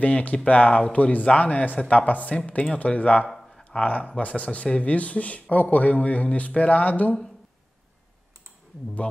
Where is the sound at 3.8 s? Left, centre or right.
Left.